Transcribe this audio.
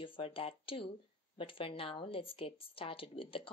For that too, but for now let's get started with the